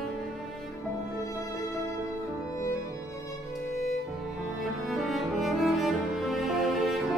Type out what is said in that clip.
(no speech)